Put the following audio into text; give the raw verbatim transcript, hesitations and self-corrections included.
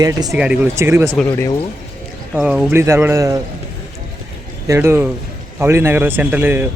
R T C ಗಾಡಿಗಳು, ಚಿಗರಿ ಬಸ್ಗಳು ನೋಡಿ ಅವು. ಹುಬ್ಳಿ ಧಾರವಾಡ ಎರಡು ಅವಳಿ ನಗರ ಸೆಂಟ್ರಲ್ಲಿ.